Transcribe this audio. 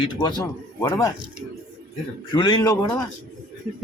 Seat కోసం గొడవ, queue లైన్లో గొడవ.